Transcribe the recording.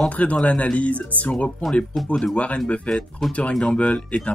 Entrer dans l'analyse, si on reprend les propos de Warren Buffett, Procter & Gamble est un